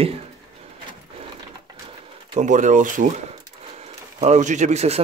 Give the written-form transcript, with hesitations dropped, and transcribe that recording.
V tom bordelosu. Ale určitě bych se sem